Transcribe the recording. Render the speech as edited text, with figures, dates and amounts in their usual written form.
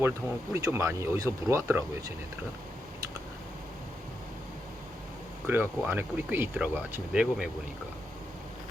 벌통은 꿀이 좀 많이 어디서 물어왔더라고요, 쟤네들은. 그래갖고 안에 꿀이 꽤 있더라고요. 아침에 내검해 보니까.